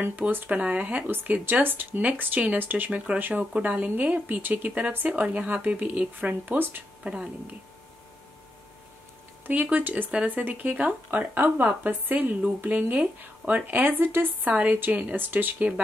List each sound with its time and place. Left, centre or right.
0.0 s a woman's voice: right
7.0 s speech: centre
9.5 s a woman's voice: right